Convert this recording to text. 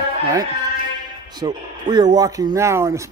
Right? So we are walking now in a